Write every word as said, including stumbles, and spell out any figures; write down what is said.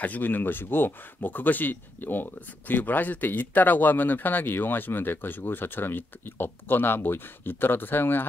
가지고 있는 것이고, 뭐 그것이 어, 구입을 하실 때 있다라고 하면은 편하게 이용하시면 될 것이고, 저처럼 있, 없거나 뭐 있더라도 사용해.